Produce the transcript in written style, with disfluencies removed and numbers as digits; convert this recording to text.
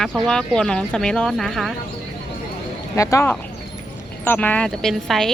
เพราะว่ากลัวน้องจะไม่รอดนะคะ แล้วก็ ต่อมาจะเป็นไซส์